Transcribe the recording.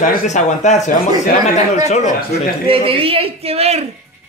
Es aguantar, se va matando el solo. Le teníais que ver.